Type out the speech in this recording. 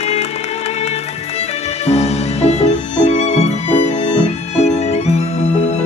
(no speech)